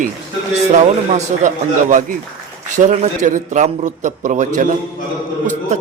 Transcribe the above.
ಶ್ರಾವಣ ಮಾಸದ ಅಂಗವಾಗಿ ಶರಣ ಚರಿತ್ರಾಮೃತ ಪ್ರವಚನ ಪುಸ್ತಕ.